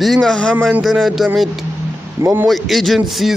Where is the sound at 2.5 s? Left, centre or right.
Centre.